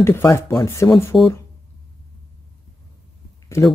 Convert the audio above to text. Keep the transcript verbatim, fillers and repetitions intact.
twenty-five point seven four.